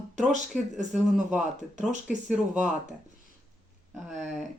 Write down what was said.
Трошки зеленувате, трошки сірувате.